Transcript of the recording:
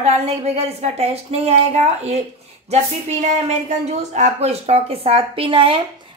डालने के बगैर इसका टेस्ट नहीं आएगा। ये जब भी पीना है अमेरिकन जूस आपको स्ट्रॉ के साथ पीना है।